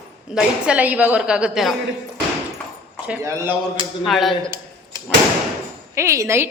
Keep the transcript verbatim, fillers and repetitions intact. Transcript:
Lights ಎಲ್ಲ ಇವಾಗ work ಆಗುತ್ತೆ. ಛೆ, ಎಲ್ಲ ವರ್ಕ್ ಆಗ್ತದೆ. ಹಾಳಾದ್ದು. ಏಯ್, ನೈಟ್.